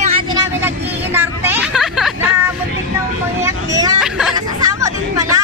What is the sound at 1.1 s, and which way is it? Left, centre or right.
Vehicle, centre.